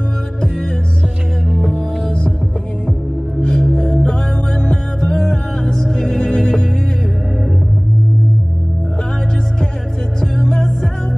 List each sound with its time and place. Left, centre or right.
1.6 s music: centre
3.3 s music: left
10.2 s music: centre